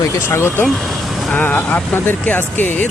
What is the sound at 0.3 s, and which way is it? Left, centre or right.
Speech, left.